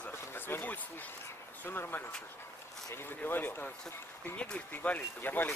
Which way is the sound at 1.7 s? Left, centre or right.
Left.